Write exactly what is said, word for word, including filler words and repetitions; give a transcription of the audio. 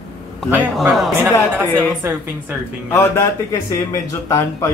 Ay, parang may nakita Kasi dati- kasi akong surfing-surfing. Oh, dati kasi medyo tan pa.